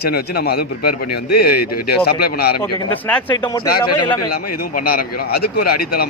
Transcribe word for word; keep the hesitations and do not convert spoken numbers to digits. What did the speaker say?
வச்சு நம்ம அதுவும் ப்ரிப்பேர் பண்ணி வந்து சப்ளை பண்ண ஆரம்பிக்கிறோம். இந்த ஸ்நாக்ஸ் ஐட்டம் மட்டும் இல்லாம எல்லாமே இல்லாம இதுவும் பண்ண ஆரம்பிக்கிறோம். அதுக்கு ஒரு அடித்தளம்.